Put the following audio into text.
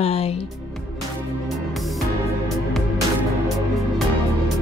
Bye.